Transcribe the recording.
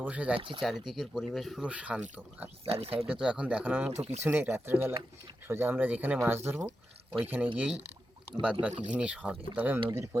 বসে যাচ্ছি, চারিদিকের পরিবেশ পুরো শান্ত, আর চারি সাইডে তো এখন দেখানোর মতো কিছু নেই। রাত্রেবেলা সোজা আমরা যেখানে মাছ ধরবো ওইখানে গিয়েই বাদ বাকি জিনিস হবে। তবে নদীর।